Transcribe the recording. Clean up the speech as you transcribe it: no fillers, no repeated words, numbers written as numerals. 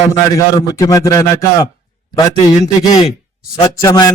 నాయుడు గారు ముఖ్యమంత్రి అయినాక ప్రతి ఇంటికి స్వచ్ఛమైన.